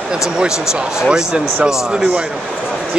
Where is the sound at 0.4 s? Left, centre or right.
Centre.